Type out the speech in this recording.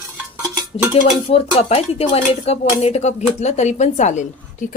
जिथे 1/4 कप आहे तिथे 1/8 कप 1/8 कप घेतलं तरी पण चालेल, ठीक.